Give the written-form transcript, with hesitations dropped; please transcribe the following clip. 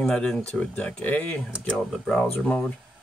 That into a deck A, get out of the browser mode.